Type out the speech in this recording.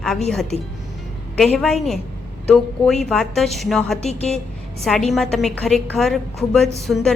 આવી હતી. કહેવાય ને તો કોઈ વાત જ ન હતી કે સાડીમાં તમે ખરેખર ખૂબ જ સુંદર.